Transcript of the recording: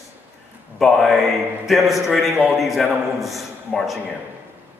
by demonstrating all these animals marching in.